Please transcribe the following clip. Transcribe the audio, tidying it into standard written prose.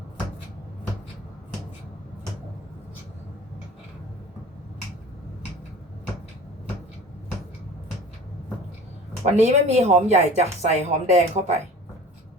วันนี้ไม่มีหอมใหญ่จ้ะใส่หอมแดงเข้าไป